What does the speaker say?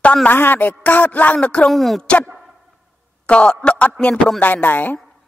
តណ្ហាដែលកើតឡើងនៅក្នុងចិត្តក៏អត់មានព្រំដែនដែរ។